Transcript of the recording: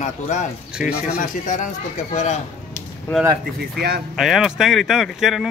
Natural. Si no se marchitaran es porque fuera flor artificial. Allá nos están gritando que quieren.